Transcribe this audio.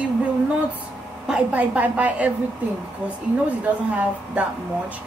He will not buy, buy, buy, buy everything because he knows he doesn't have that much.